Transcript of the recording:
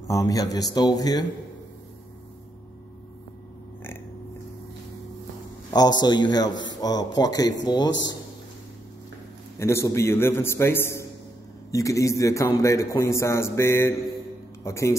You have your stove here. Also, you have parquet floors, and this will be your living space. You can easily accommodate a queen size bed, a king